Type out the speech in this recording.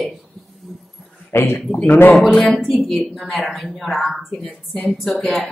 I popoli antichi non erano ignoranti, nel senso che